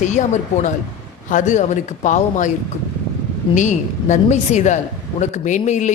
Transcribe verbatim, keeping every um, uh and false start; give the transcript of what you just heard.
செய்யாமற் போனால் அது அவனுக்கு பாவமாயிருக்கும். நீ நன்மை செய்தால் உனக்கு மேன்மை இல்லை.